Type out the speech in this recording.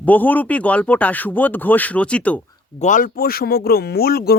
বহুরূপী গল্পটা সুবোধ ঘোষ রচিত গল্প সমগ্র মূল।